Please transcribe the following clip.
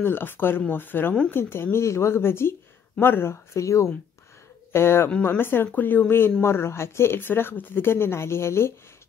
الأفكار الموفرة ممكن تعملي الوجبة دي مرة في اليوم، مثلا كل يومين مرة، هتلاقي الفراخ بتتجنن عليها. ليه؟